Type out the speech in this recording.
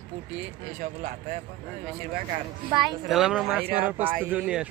পুঁটি এইসবগুলো হাতে পাওয়া যায় বেশিরভাগ। আর তাহলে আমরা মাছ মারার প্রস্তুতি নিয়ে।